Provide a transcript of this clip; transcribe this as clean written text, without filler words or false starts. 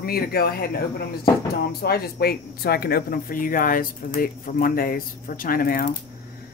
For me to go ahead and open them is just dumb, so I just wait so I can open them for you guys for Mondays for China Mail.